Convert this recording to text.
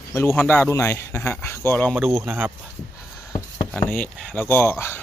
ไม่รู้ Honda รุ่นไหนนะฮะ ก็ลองมาดูนะครับ อันนี้แล้วก็